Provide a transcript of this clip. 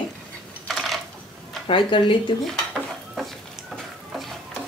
Fry कर लेती हूँ।